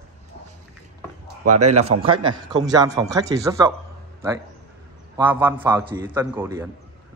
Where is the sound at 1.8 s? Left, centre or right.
Centre.